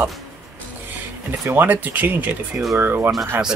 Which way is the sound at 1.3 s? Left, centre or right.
Right.